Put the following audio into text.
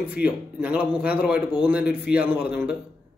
ഫീയോ ഞങ്ങളെ മുഖാന്തരമായിട്ട് പോകുന്നതിന്റെ ഒരു ഫീ ആണെന്ന് പറഞ്ഞുകൊണ്ട്.